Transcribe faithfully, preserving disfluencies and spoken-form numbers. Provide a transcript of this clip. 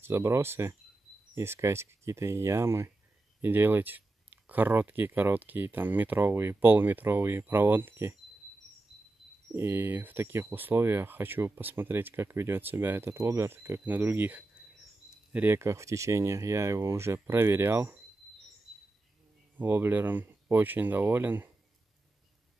Забросы, искать какие-то ямы и делать короткие-короткие, там, метровые, полметровые проводки. И в таких условиях хочу посмотреть, как ведет себя этот воблер, как на других реках в течениях. Я его уже проверял. Воблером очень доволен.